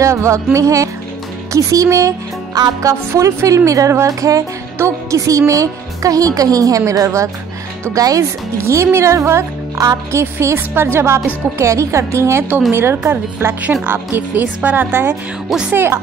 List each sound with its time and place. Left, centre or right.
0.0 s a woman's voice: right
8.5 s speech: right